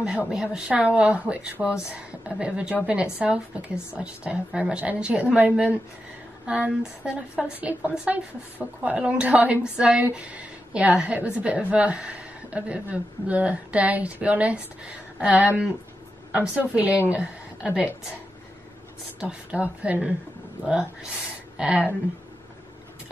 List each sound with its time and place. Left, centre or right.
0.0 s a woman's voice: centre
19.1 s speech: centre